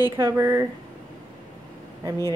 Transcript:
Cover. I mean,